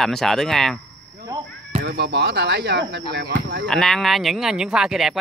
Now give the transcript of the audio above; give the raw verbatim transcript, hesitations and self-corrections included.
Làm sợ tới ngang. Bỏ, bỏ ta lấy cho, năm ngàn bỏ ta lấy cho. Anh ăn những những pha kia đẹp.